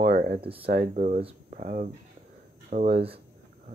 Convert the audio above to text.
At the site, but was.